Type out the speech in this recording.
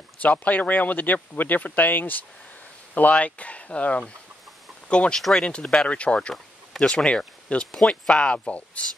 So I played around with different things, like going straight into the battery charger. This one here is 0.5 volts.